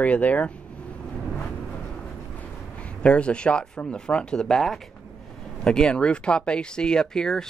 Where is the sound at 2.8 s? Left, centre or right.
Centre.